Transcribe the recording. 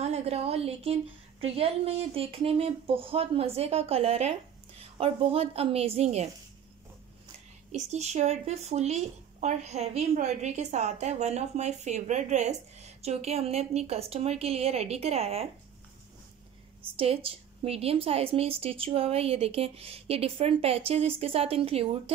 लग रहा हो, लेकिन रियल में ये देखने में बहुत मज़े का कलर है और बहुत अमेजिंग है। इसकी शर्ट भी फुली और हैवी एम्ब्रॉयडरी के साथ है। One of my favourite dress जो कि हमने अपनी कस्टमर के लिए रेडी कराया है। Stitch medium size में स्टिच हुआ हुआ है। ये देखें, ये डिफरेंट पैचेस इसके साथ इंक्लूड थे।